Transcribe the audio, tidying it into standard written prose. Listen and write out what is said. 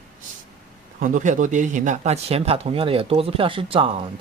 很多票都跌停了，但前盘同样的有多只票是涨。